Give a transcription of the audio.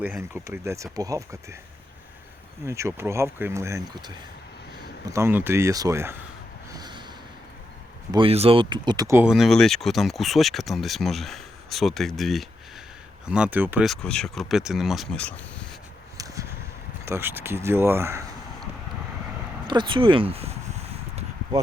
Легенько прийдеться погавкати. Ну нічого, прогавкаємо легенько, то й. Бо там внутрі є соя. Бо із-за от такого невеличкого там кусочка, там десь може сотих дві, гнати оприскувача, кропити нема смисла. Так що такі діла. Працюємо.